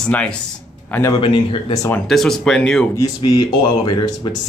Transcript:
It's nice. I never been in here. This one. This was brand new. It used to be old elevators with